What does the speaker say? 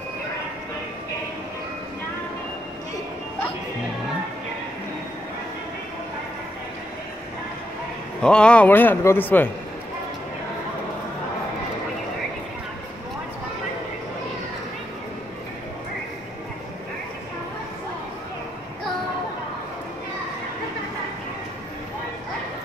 Oh, we're here. Go this way.